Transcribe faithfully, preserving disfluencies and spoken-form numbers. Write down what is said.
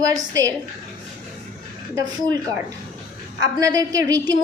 ভিউয়ার্সদের the fool card আপনাদেরকে রীতিমতো।